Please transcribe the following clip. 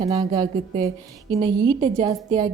ಚೆನ್ನಾಗಾಗುತ್ತೆ. ಇನ್ನು ಹೀಟ್ ಜಾಸ್ತಿ ಆಗಿ.